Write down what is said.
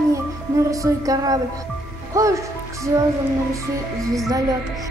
Нарисуй корабль. Хочешь, к звездам нарисуй звездолет.